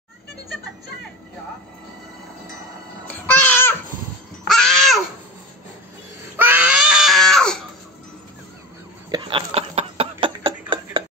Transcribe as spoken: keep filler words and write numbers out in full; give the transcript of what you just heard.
के नीचे बच्चा है।